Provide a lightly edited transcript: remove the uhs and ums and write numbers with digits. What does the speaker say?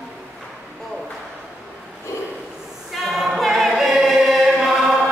Go.